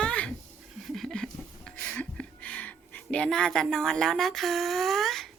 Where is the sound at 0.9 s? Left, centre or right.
Centre; by 3.3 s left.